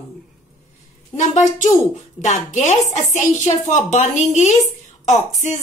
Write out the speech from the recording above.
Number 2, the gas essential for burning is oxygen.